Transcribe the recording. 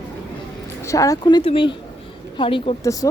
সারাক্ষণই তুমি হাঁড়ি করতেছো।